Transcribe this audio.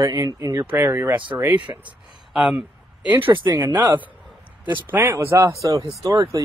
In your prairie restorations. Interesting enough, this plant was also historically